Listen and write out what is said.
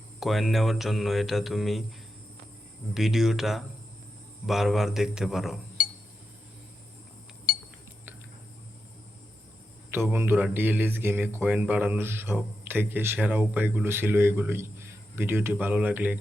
Coin নেওয়ার জন্য এটা তুমি ভিডিওটা বারবার দেখতে পারো। তো বন্ধুরা, ডিএলএস গেমে কয়েন বাড়ানোর সব থেকে সেরা উপায়গুলো ছিল এগুলোই। ভিডিওটি ভালো লাগলে।